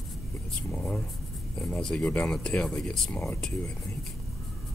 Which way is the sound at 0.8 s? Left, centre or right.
Centre.